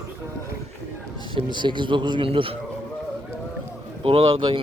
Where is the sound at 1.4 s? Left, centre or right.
Right.